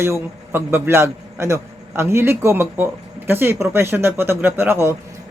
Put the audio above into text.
Yung pagbablog. Ano, ang hilig ko kasi professional photographer ako.